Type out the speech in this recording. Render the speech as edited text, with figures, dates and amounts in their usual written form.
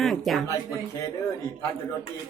ากจ้ะ กดไลค์กดแชร์เด้อนี่ พันตำรวจเอก